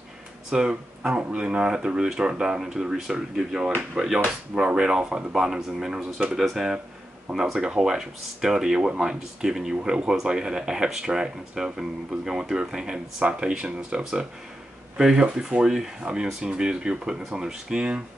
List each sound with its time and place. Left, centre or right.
0.5 s speech: centre
4.2 s speech: right
9.8 s speech: right